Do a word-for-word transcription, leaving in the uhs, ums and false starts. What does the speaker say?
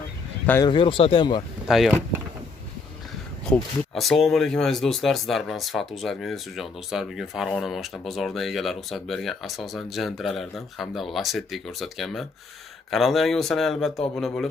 Tonirovka ruxsati ham bor. Tayyor. Xo'p. Assalomu alaykum aziz do'stlar, sizlar bilan Sifat Uzadmini Yusufjon. Do'stlar, bugun Farg'ona mashina bozoridan egalar ruxsat bergan asosan Gentralardan hamda Lacetti ko'rsatganman. Kanalda yangi bo'lsangiz albatta obuna bo'lib,